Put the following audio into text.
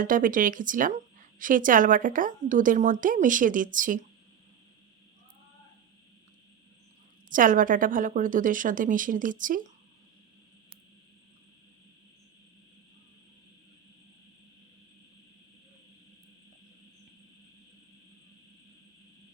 চালটা বেটে রেখেছিলাম, সেই চাল বাটাটা দুধের মধ্যে মিশিয়ে দিচ্ছি। চাল বাটাটা ভালো করে দুধের সাথে মিশিয়ে দিচ্ছি।